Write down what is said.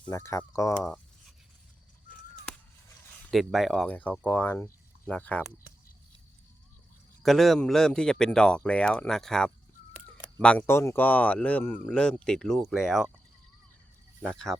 นะครับ ก็ เด็ดใบออกให้เขาก่อนนะครับ ก็เริ่มที่จะเป็นดอกแล้วนะครับ บางต้นก็เริ่มติดลูกแล้ว นะครับ